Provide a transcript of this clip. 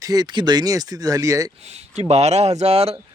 इथे इतकी दयनीय स्थिती झाली आहे की 12,000.